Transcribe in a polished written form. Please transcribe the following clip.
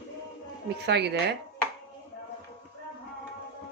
Mix ಆಗಿದೆ.